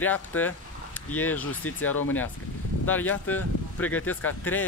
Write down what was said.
Dreaptă e justiția românească. Dar iată, pregătesc a treia.